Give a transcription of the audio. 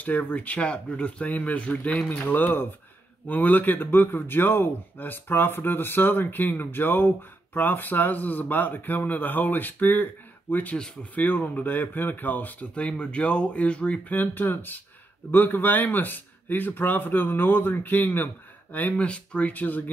Every chapter, the theme is redeeming love. When we look at the book of Joel, that's the prophet of the southern kingdom. Joel prophesies about the coming of the Holy Spirit, which is fulfilled on the day of Pentecost. The theme of Joel is repentance. The book of Amos, he's a prophet of the northern kingdom. Amos preaches against